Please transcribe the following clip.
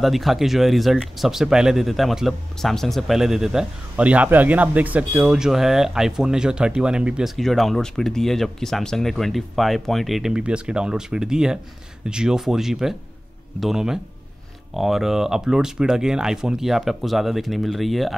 दिखा के जो है रिजल्ट सबसे पहले दे देता है, मतलब सैमसंग से पहले दे देता है। और यहाँ पे अगेन आप देख सकते हो जो है आईफोन ने जो 31 Mbps की जो डाउनलोड स्पीड दी है, जबकि सैमसंग ने 25.8 Mbps की डाउनलोड स्पीड दी है जियो 4G पे दोनों में। और upload speed again iPhone की यहाँ पे आपको ज़्यादा देखने मिल रही है।